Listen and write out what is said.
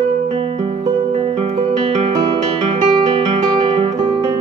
(no speech)